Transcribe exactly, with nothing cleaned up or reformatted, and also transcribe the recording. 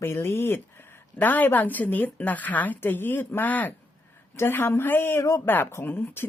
ไปรีด ได้บางชนิดนะคะจะยืดมาก จะทำให้รูปแบบของชิ้น